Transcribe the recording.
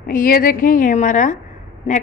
ये देखें, ये हमारा नेक।